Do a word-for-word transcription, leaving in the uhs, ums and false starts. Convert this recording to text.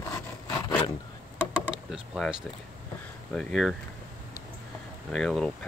than this plastic. But here, I got a little